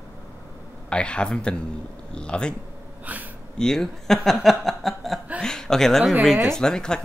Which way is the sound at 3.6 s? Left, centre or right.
Centre.